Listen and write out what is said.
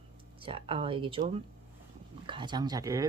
자, 여기 좀 가장자리를.